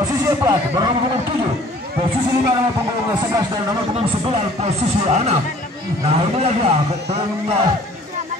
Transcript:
Posisi 4 bernomor punggung 7, posisi 5 nomor punggung 11 dan nomor punggung 9 posisi 6. Nah, inilah dia tim.